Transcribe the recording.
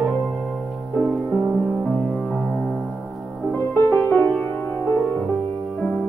(no speech)